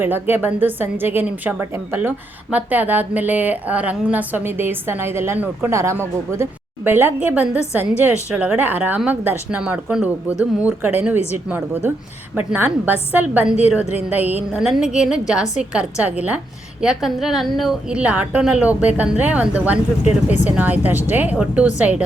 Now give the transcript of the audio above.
ಬೆಳಗ್ಗೆ ಬಂದು ಸಂಜೆಗೆ ನಿಮಿಷಾಂಬ ಟೆಂಪಲ್ಲು ಮತ್ತು ಅದಾದಮೇಲೆ ರಂಗನಾಥ ಸ್ವಾಮಿ ದೇವಸ್ಥಾನ ಇದೆಲ್ಲ ನೋಡ್ಕೊಂಡು ಆರಾಮಾಗಿ ಹೋಗ್ಬೋದು. ಬೆಳಗ್ಗೆ ಬಂದು ಸಂಜೆ ಅಷ್ಟರೊಳಗಡೆ ಆರಾಮಾಗಿ ದರ್ಶನ ಮಾಡ್ಕೊಂಡು ಹೋಗ್ಬೋದು. ಮೂರು ಕಡೆಯೂ ವಿಸಿಟ್ ಮಾಡ್ಬೋದು. ಬಟ್ ನಾನು ಬಸ್ಸಲ್ಲಿ ಬಂದಿರೋದ್ರಿಂದ ಏನು ನನಗೇನು ಜಾಸ್ತಿ ಖರ್ಚಾಗಿಲ್ಲ. ಯಾಕಂದರೆ ನಾನು ಇಲ್ಲಿ ಆಟೋನಲ್ಲಿ ಹೋಗ್ಬೇಕಂದ್ರೆ ಒಂದು 150 ರುಪೀಸ್ ಏನೋ ಆಯ್ತು ಅಷ್ಟೇ, ಟೂ ಸೈಡ್.